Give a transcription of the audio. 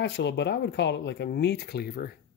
Spatula, but I would call it like a meat cleaver.